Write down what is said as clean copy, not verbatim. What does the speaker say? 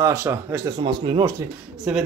Așa, ăștia sunt masculii noștri. Se vede.